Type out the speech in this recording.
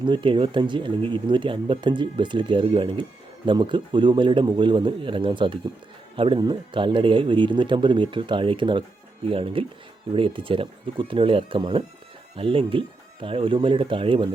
275 അല്ലെങ്കിൽ 255 ബസ്സിൽ കയറുകയാണെങ്കിൽ നമുക്ക് ഒലുമലയുടെ മുകളിൽ വന്ന് ഇറങ്ങാൻ സാധിക്കും. അവിടെ നിന്ന് കാൽനടയായി ഒരു 250 മീറ്റർ താഴേക്ക് നടക്കുകയാണെങ്കിൽ ഇവിടെ എത്തിച്ചേരാം. അത് കുത്തനെയുള്ള ഇറക്കമാണ്. അല്ലെങ്കിൽ താഴെ ഒലുമലയുടെ താഴെ വന്നിട്ട്.